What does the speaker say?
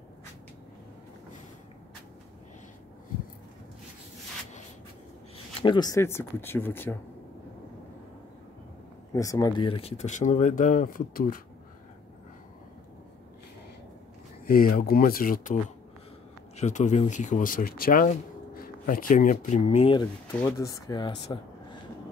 Eu gostei desse cultivo aqui, ó. Nessa madeira aqui, tô achando que vai dar futuro. E algumas eu já tô vendo aqui que eu vou sortear. Aqui é a minha primeira de todas, que é essa.